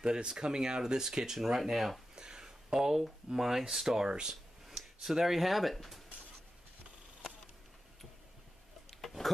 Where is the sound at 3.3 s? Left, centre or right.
Centre.